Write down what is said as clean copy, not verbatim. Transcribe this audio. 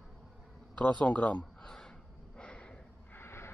300 grammes.